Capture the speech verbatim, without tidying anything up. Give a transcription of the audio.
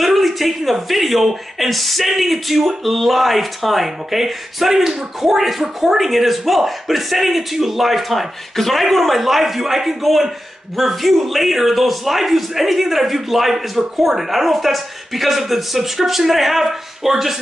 Literally taking a video and sending it to you live time, okay? It's not even recording, it's recording it as well, but it's sending it to you live time. Because when I go to my live view, I can go and review later those live views. Anything that I viewed live is recorded. I don't know if that's because of the subscription that I have or just